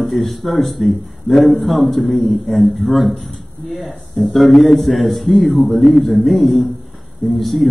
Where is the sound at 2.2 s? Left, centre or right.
Centre.